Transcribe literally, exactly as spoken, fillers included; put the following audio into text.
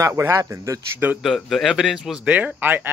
Not what happened. The, the, the, the evidence was there. I